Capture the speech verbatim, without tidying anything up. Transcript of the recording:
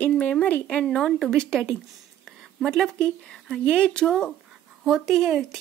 In memory and known to be static. मतलब कि ये जो होती है।